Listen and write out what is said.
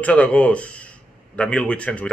12 d'agost de 1880.